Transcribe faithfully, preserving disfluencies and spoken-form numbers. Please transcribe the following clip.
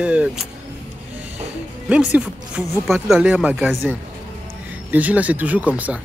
Euh, même si vous, vous, vous partez dans les magasins, les jeans là, c'est toujours comme ça.